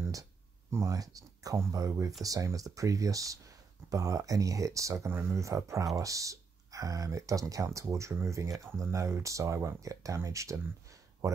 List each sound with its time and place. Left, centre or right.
0.7 s speech: right
0.9 s speech: right